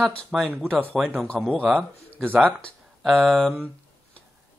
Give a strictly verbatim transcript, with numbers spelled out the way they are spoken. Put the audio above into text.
Hat mein guter Freund Don Camora gesagt, ähm,